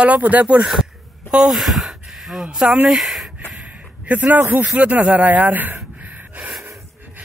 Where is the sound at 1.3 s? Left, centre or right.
Centre.